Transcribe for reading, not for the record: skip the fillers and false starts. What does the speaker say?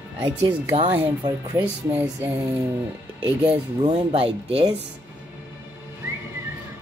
I just got him for Christmas and it gets ruined by this?